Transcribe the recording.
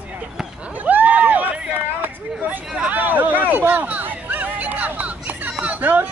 No, that's the ball. No.